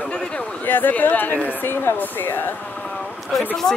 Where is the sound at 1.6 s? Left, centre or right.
Left.